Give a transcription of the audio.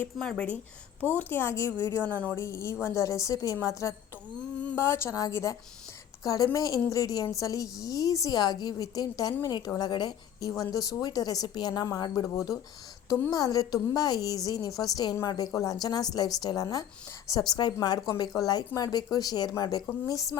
Skip ಮಾಡಬೇಡಿ, ಪೂರ್ತಿಯಾಗಿ ವಿಡಿಯೋನ ನೋಡಿ. ಈ ಒಂದು ರೆಸಿಪಿ ಮಾತ್ರ ತುಂಬ ಚೆನ್ನಾಗಿದೆ. ಕಡಿಮೆ ಇಂಗ್ರೀಡಿಯೆಂಟ್ಸಲ್ಲಿ ಈಸಿಯಾಗಿ ವಿತಿನ್ 10 ಮಿನಿಟ್ ಒಳಗಡೆ ಈ ಒಂದು ಸ್ವೀಟ್ ರೆಸಿಪಿಯನ್ನು ಮಾಡಿಬಿಡ್ಬೋದು. ತುಂಬ ಅಂದರೆ ತುಂಬ ಈಸಿ. ನೀವು ಫಸ್ಟ್ ಏನು ಮಾಡಬೇಕು, ಲಾಂಛನಾಸ್ ಲೈಫ್ ಸ್ಟೈಲನ್ನು ಸಬ್ಸ್ಕ್ರೈಬ್ ಮಾಡ್ಕೊಬೇಕು, ಲೈಕ್ ಮಾಡಬೇಕು, ಶೇರ್ ಮಾಡಬೇಕು, ಮಿಸ್.